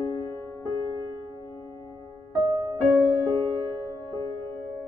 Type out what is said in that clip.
(no speech)